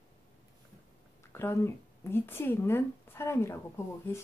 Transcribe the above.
그런 위치에 있는 사람이라고 보고 계시.